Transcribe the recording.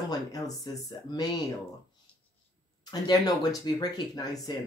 Someone else's mail. And they're not going to be recognizing.